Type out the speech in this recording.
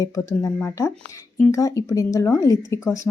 అయిపోతుంది అనమాట. ఇంకా ఇప్పుడు ఇందులో లిత్వి కోసం.